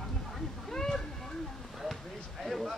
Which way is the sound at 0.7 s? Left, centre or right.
Centre.